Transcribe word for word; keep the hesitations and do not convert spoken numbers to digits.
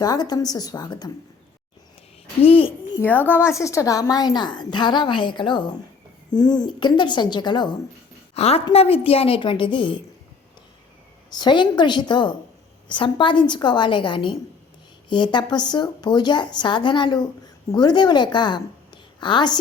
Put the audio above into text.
స్వాగతం, సుస్వాగతం. ఈ యోగ వాసిష్ఠ రామాయణ ధారావాహికలో క్రిందటి సంచికలో ఆత్మవిద్య అనేటువంటిది స్వయం కృషితో సంపాదించుకోవాలే కానీ ఏ తపస్సు, పూజ, సాధనలు, గురుదేవుల యొక్క ఆశ.